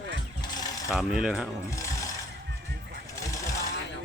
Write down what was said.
ตามนี้เลยนะครับผม